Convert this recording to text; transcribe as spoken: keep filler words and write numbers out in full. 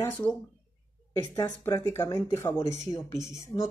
Estás prácticamente favorecido, Piscis. No.